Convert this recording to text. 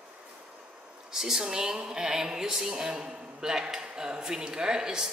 Seasoning, I am using a black vinegar. It's